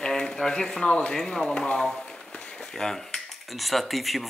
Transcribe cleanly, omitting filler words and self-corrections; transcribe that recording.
En daar zit van alles in, allemaal. Ja, een statiefje.